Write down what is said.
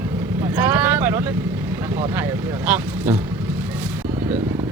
ปล่อยรถเลย ขอถ่ายกับพี่ อ่ะ